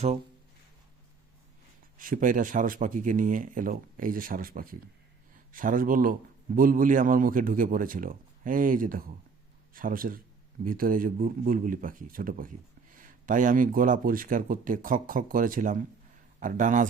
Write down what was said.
সিপাহীরা সারস পাখিকে নিয়ে এলো। এই যে সারস পাখি। সারস বলল, বুলবুলি আমার মুখে ঢুকে পড়েছিল। এই যে দেখো সারসের ভিতরে যে বুলবুলি পাখি, ছোট পাখি। তাই আমি গলা পরিষ্কার করতে খক খক করেছিলাম আর ডানা।